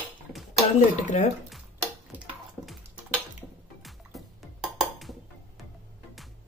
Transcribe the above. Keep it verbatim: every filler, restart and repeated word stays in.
கலந்து விட்டுக்கிறேன்.